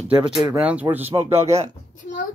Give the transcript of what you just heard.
Devastated rounds. Where's the smoke dog at? Smoke.